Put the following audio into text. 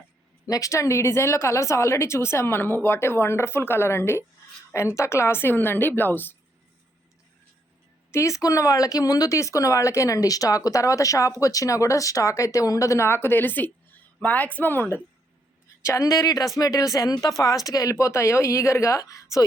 Next అండి, ఈ డిజైన్లో కలర్స్ ఆల్రెడీ చూసాం మనము. What a wonderful colour అండి, ఎంత క్లాసీ ఉందండి. బ్లౌజ్ తీసుకున్న వాళ్ళకి, ముందు తీసుకున్న వాళ్ళకేనండి స్టాక్. తర్వాత షాప్కి వచ్చినా కూడా స్టాక్ అయితే ఉండదు, నాకు తెలిసి మ్యాక్సిమం ఉండదు. చందేరి డ్రెస్ మెటీరియల్స్ ఎంత ఫాస్ట్గా వెళ్ళిపోతాయో ఈగర్గా. సో.